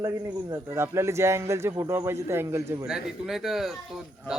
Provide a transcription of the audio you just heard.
लगे निघून जातात. आपल्याला ज्या अँगलचे फोटो पाहिजे त्या अँगलचे भेटतात. नाही, तिथूनही तर तो.